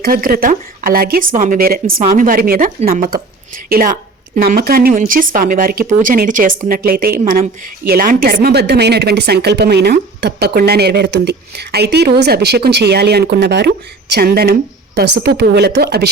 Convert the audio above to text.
ఏకాగ్రత, అలాగే స్వామివారి మీద నమ్మకం. ఇలా నమ్మకాన్ని ఉంచి స్వామివారికి పూజ అనేది చేసుకున్నట్లయితే మనం ఎలాంటి ధర్మబద్ధమైనటువంటి సంకల్పమైనా తప్పకుండా నెరవేరుతుంది. అయితే ఈ రోజు అభిషేకం చేయాలి అనుకున్న వారు చందనం, పసుపు పువ్వులతో అభిషేకం.